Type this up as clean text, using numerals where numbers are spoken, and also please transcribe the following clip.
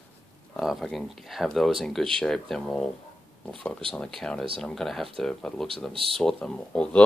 If I can have those in good shape, then we'll focus on the counters, and I'm going to have to, by the looks of them, sort them.